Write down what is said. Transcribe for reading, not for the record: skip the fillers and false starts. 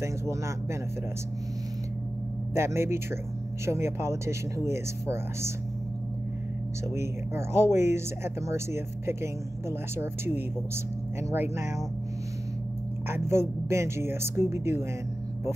Things will not benefit us. That may be true. Show me a politician who is for us. So we are always at the mercy of picking the lesser of two evils. And right now, I'd vote Benji or Scooby-Doo in.